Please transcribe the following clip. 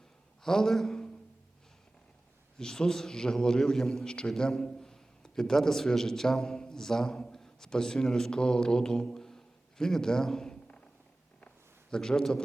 Але Ісус вже говорив їм, що йде віддати своє життя за спасіння людського роду. Він йде як жертва.